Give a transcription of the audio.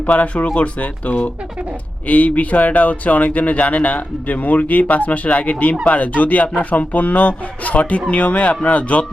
পাড়া শুরু করছে। তো এই বিষয়টা হচ্ছে অনেকজনে জানে না যে মুরগি 5 মাসের আগে ডিম পাড়ে যদি আপনার সম্পূর্ণ সঠিক নিয়মে আপনারা যত্ন।